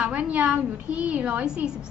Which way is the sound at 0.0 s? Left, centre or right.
Centre.